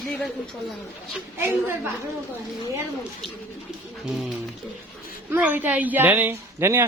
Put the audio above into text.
হুম। না, ওইটা। Danny, Danny.